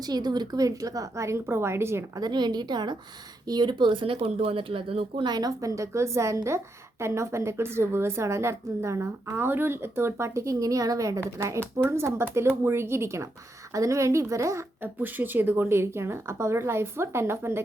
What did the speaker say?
ചെയ്ത് ഇവർക്ക് വേണ്ടിയിട്ടുള്ള കാര്യങ്ങൾ പ്രൊവൈഡ് ചെയ്യണം. അതിന് വേണ്ടിയിട്ടാണ് ഈ ഒരു പേഴ്സണെ കൊണ്ടുവന്നിട്ടുള്ളത്. നോക്കൂ, Nine of Pentacles and Ten of Pentacles reverse ആണ്. അതിന്റെ അർത്ഥം എന്താണ്? ആ ഒരു തേർഡ് പാർട്ടിക്ക് ഇങ്ങനെയാണ് വേണ്ടത്, എപ്പോഴും സമ്പത്തിൽ മുഴുകിയിരിക്കണം. അതിനുവേണ്ടി ഇവരെ പുഷ് ചെയ്തുകൊണ്ടിരിക്കുകയാണ്. അപ്പോൾ അവരുടെ life ten of